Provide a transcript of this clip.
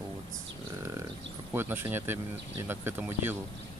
Вот. Какое отношение это именно к этому делу?